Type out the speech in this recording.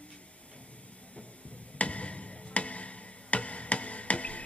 (no speech)